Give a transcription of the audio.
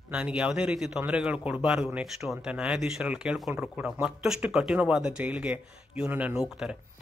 ನನಗೆ ಯಾವುದೇ ರೀತಿ ತೊಂದರೆಗಳು ಕೊಡಬಾರ್ದು ನೆಕ್ಸ್ಟು ಅಂತ ನ್ಯಾಯಾಧೀಶರಲ್ಲಿ ಕೇಳಿಕೊಂಡ್ರು ಕೂಡ ಮತ್ತಷ್ಟು ಕಠಿಣವಾದ ಜೈಲಿಗೆ ಇವನನ್ನು ನೂಕ್ತಾರೆ.